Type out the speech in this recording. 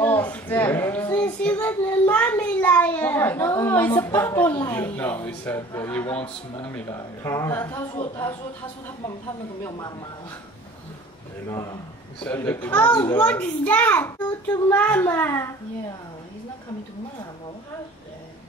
哦，是这样。 She was the mommy lion. No, it's a bubble lion. No, he said he wants mommy lion. 他说他们都没有妈妈。 He said that he Oh, what's that? Go to Mama. Yeah, he's not coming to mama. What happened?